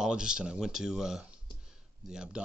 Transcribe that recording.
And I went to the